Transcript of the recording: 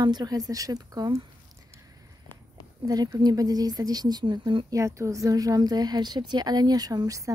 Mam trochę za szybko. Darek pewnie będzie gdzieś za 10 minut. No, ja tu zdążyłam dojechać szybciej, ale nie szłam już sama.